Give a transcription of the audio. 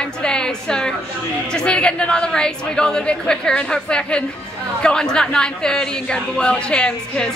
Today, so just need to get in another race. We go a little bit quicker and hopefully I can go on to that 9:30 and go to the World Champs, because